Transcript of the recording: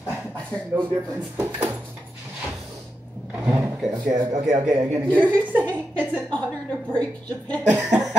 I heard no difference. Okay, again. You're saying it's an honor to break Japan.